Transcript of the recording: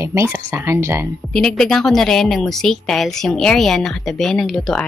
May saksakan dyan. Dinagdagan ko na rin ng mosaic tiles yung area na katabi ng lutuan.